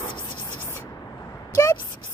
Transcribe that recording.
Gel pis pis.